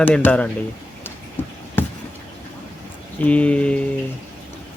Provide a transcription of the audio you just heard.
తింటారండి. ఈ.